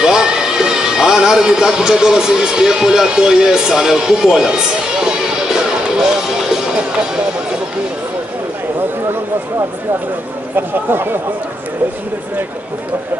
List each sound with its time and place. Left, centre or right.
0.0 s speech: centre
5.9 s music: centre
10.5 s speech: right